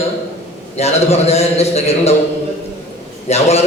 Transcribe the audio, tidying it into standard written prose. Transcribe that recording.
ഞാനത് പറഞ്ഞാൽ എന്നെ ഇഷ്ടക്കേടുണ്ടാവും. ഞാൻ വളരെ.